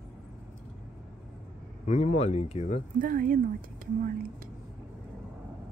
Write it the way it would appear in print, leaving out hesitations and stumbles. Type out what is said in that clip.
Ну не маленькие, да? Да, енотики маленькие.